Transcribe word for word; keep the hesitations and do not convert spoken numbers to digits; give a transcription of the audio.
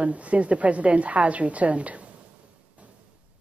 Since the president has returned.